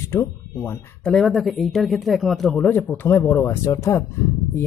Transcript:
2 1। তাহলে এবার দেখো, এইটার ক্ষেত্রে একমাত্র হলো যে প্রথমে বড় আসছে, অর্থাৎ।